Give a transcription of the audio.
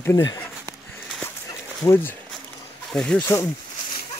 In the woods, did I hear something?